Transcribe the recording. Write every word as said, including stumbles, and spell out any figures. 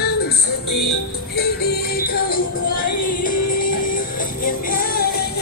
สติให้ดีเข้าไว้ อย่าแพ้